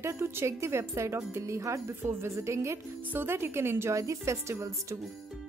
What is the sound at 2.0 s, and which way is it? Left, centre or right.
Speech, right.